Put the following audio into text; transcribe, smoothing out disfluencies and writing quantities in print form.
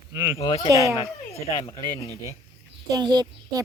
โอ้ย เสียดายหมาก เสียดายหมากเล่นนี่เด้ แกงเห็ด แต่